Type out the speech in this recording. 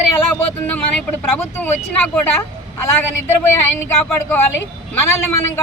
ఎలా పోతుందో మనం ఇప్పుడు ప్రభుత్వం వచ్చినా కూడా అలాగ నిద్రపోయి ఆయన్ని కాపాడుకోవాలి, మనల్ని మనం.